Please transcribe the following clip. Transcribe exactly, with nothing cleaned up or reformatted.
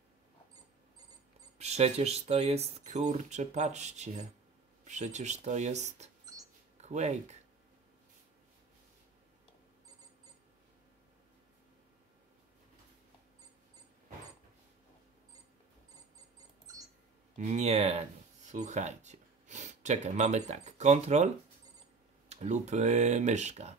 Przecież to jest, kurczę, patrzcie. Przecież to jest Quake. Nie, no, słuchajcie. Czekaj, mamy tak. Control lub y, myszka.